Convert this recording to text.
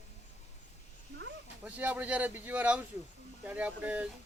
પછી આપણે જ્યારે બીજી વાર આવશું ત્યારે આપણે.